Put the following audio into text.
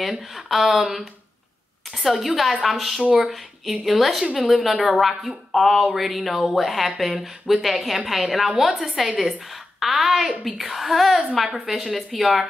So you guys, I'm sure, unless you've been living under a rock, you already know what happened with that campaign. And I want to say this. Because my profession is PR,